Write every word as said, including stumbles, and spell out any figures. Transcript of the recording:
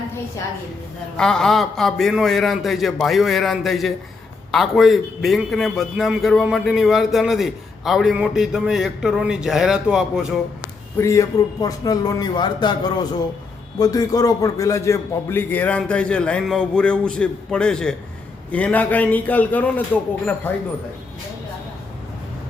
થઈ છે આગળ દર આ આ આ બહેનો હેરાન થાય છે, ભાઈઓ હેરાન થાય છે. આ કોઈ બેંકને બદનામ કરવા માટેની વાર્તા નથી. આવડી મોટી તમે એક્ટરોની જાહેરાતો આપો છો, pre approve personal લોનની વાર્તા કરો છો, બધુંય કરો, પણ પેલા જે પબ્લિક હેરાન થાય છે, લાઇનમાં ઊભું રહેવું છે પડે છે, એના કાંઈ નિકાલ કરો ને તો કોકને ફાયદો થાય.